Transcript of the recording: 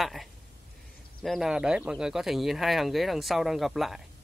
Nên là đấy, mọi người có thể nhìn hai hàng ghế đằng sau đang gập lại.